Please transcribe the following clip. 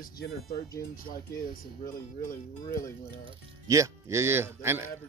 Gen or third gens like this, it really, really, really went up. Yeah. And